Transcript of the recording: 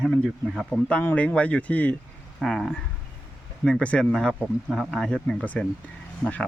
ให้มันหยุดนะครับ ผมตั้ง length ไว้อยู่ที่1%นะครับผมนะครับ RH 1%นะครับ